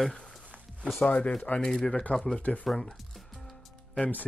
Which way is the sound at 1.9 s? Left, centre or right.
Left.